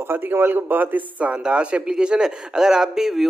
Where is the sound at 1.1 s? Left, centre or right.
Right; by 3.3 s centre.